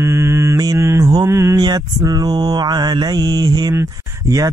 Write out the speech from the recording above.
منهم يتلو عليهم.